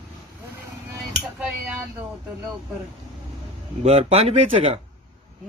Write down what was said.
नाही, सकाळी आलो होतो लवकर. बर, पाणी प्यायचं का?